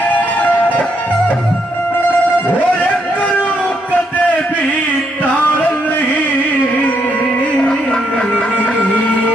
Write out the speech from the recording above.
और करूं कदे भी टाल नहीं।